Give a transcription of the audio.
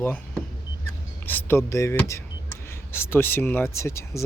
109, 117.